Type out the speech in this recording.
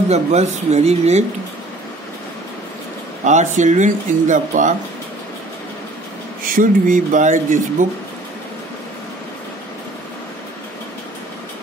The bus very late? Are children in the park? Should we buy this book?